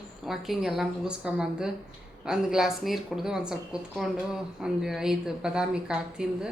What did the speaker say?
Walking ಎಲ್ಲ ಮುಗಿಸ್ಕೊಂಬಂದು ಒಂದು glass ನೀರು ಕುಡಿದು ಒಂದು ಸ್ವಲ್ಪ ಕುತ್ಕೊಂಡು ಒಂದು 5 ಬಾದಾಮಿ ಕಾಳು ತಿಂದು.